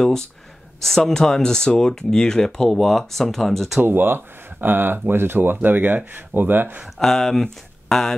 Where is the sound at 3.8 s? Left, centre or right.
Right.